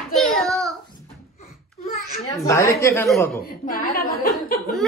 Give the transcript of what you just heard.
भाइले के खानुभएको?